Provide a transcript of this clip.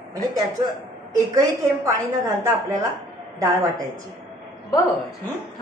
म्हणजे त्याचं एकही थेंब पाणी न घालता आपल्याला डाळ वाटायची. बर.